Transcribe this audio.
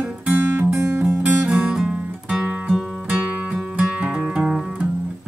(no speech)